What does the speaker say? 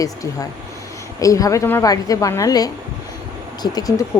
Tasty হয়। এইভাবে তোমরা বাড়িতে বানালে খেতে কিন্তু খুব।